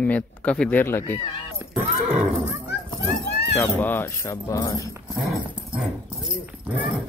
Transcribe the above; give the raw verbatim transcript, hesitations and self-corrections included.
में काफ़ी देर लग गई। शाबाश शाबाश।